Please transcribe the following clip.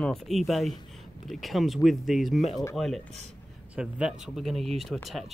Off eBay, but it comes with these metal eyelets, so that's what we're going to use to attach.